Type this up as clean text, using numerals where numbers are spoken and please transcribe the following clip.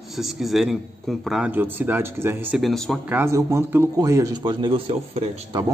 Se vocês quiserem comprar de outra cidade, quiser receber na sua casa, eu mando pelo correio, a gente pode negociar o frete, tá bom?